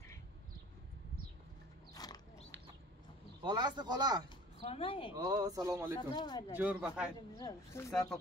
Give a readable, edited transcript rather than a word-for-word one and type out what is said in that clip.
خاله هست خاله؟ خانه. سلام علیکم. جور بخیر. صحت.